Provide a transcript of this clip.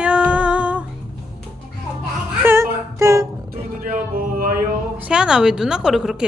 툭툭 두드려 보아요. 세안아, 왜 누나 거를 그렇게.